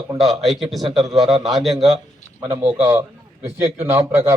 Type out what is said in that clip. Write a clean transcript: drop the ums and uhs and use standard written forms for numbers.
కాకుండా IKP centre ద్వారా నాణ్యంగా మనం ఒక విఫ్యక్యూ నామ ప్రకారం.